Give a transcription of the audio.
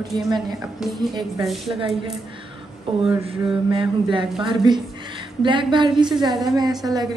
ये मैंने अपनी ही एक बेल्ट लगाई है और मैं हूँ black Barbie. Black Barbie से ज़्यादा मैं ऐसा लग रही।